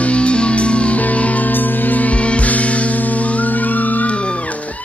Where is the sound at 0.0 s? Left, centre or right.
Left.